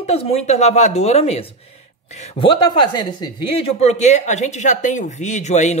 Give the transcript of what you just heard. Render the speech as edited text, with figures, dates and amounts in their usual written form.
Muitas, muitas lavadoras mesmo. Vou estar fazendo esse vídeo porque a gente já tem o vídeo aí no